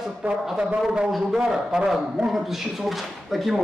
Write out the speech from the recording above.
От одного и того же удара по-разному. Можно защититься вот таким.